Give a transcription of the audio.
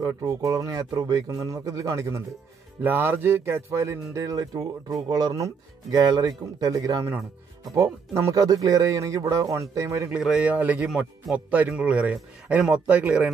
True കോളറിന് ഞാൻ എത്ര ഉപയോഗിക്കുന്നുണ്ടെന്നൊക്കെ ഇതിൽ കാണിക്കുന്നുണ്ട്. Large catch file എന്റെ ഉള്ള ട്രൂ കോളറിനും ഗാലറിക്കും ടെലിഗ്രാമിനുമാണ്. അപ്പോൾ നമുക്കത് ക്ലിയർ ചെയ്യണമെങ്കിൽ ഇവിടെ വൺ ടൈം ആയിട്ടും ക്ലിയർ ചെയ്യുക, അല്ലെങ്കിൽ മൊത്തമായിട്ടും ക്ലിയർ ചെയ്യാം. അതിന് മൊത്തമായി ക്ലിയർ.